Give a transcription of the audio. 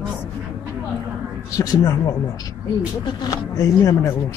Siksi minä haluan ulos. Ei, ota Ei minä mene ulos.